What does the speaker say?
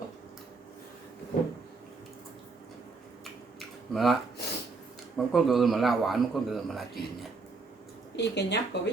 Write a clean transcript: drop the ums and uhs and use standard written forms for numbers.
มะระ บางคนก็เอิ้นมะระหวาน บางคนก็เอิ้นมะระจีนเนี่ย อีกะยับก็